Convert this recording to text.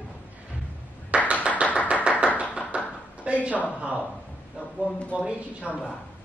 非常好。那我们一起唱吧。